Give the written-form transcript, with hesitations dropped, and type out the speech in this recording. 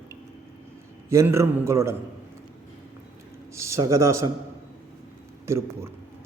என்றும் உங்களுடன் சகதாசன், திருப்பூர்.